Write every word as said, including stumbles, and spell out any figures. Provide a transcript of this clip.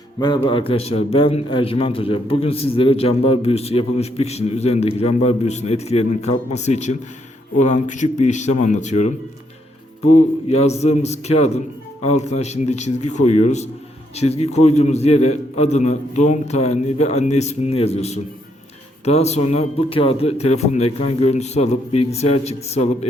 Merhaba arkadaşlar, ben Ercüment Hoca. Bugün sizlere cambar büyüsü yapılmış bir kişinin üzerindeki cambar büyüsünün etkilerinin kalkması için olan küçük bir işlem anlatıyorum. Bu yazdığımız kağıdın altına şimdi çizgi koyuyoruz. Çizgi koyduğumuz yere adını, doğum tarihini ve anne ismini yazıyorsun. Daha sonra bu kağıdı telefonun ekran görüntüsü alıp bilgisayar çıktısı alıp